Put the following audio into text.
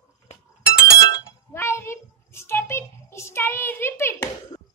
Step it, history repeat.